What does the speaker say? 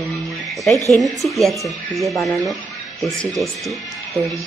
ওটাই খেয়ে নিচ্ছি, কি আছে, নিজে বানানো টেস্টি টেস্টি। তো।